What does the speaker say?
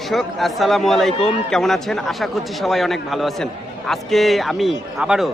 দর্শক আসসালামু আলাইকুম, কেমন আছেন? আশা করছি সবাই অনেক ভালো আছেন। আজকে আমি আবারও